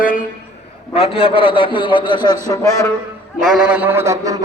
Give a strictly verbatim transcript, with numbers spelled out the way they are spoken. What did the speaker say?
ভাটিয়াপাড়া দাখিল মাদ্রাসার সুপার মাওলানা মোহাম্মদ আব্দুল।